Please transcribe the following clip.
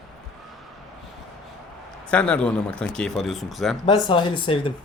Sen nerede oynamaktan keyif alıyorsun kuzen? Ben sahili sevdim.